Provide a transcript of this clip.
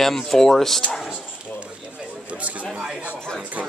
M Forest. Excuse me.